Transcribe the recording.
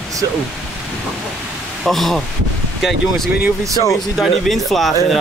Zo. Oh. Kijk jongens, ik weet niet of je het ziet, maar je ziet daar die windvlagen.